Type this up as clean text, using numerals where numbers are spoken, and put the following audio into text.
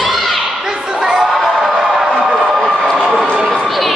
This is